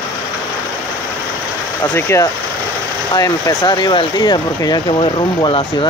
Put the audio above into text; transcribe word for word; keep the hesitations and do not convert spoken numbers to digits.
Así que a, a empezar iba el día, porque ya que voy rumbo a la ciudad.